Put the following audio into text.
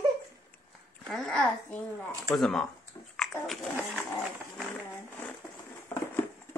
很恶心的。为什么？就是很恶心的。